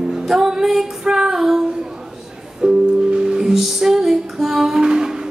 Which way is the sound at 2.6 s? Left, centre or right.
Right.